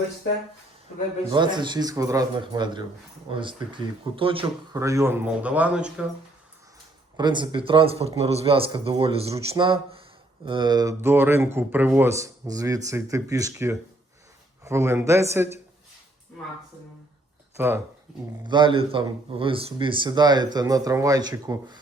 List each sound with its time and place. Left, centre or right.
1.3 s speech: centre
7.2 s speech: centre
17.6 s speech: centre
18.4 s speech: centre